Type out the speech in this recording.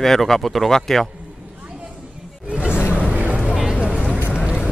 내로 가보도록 할게요.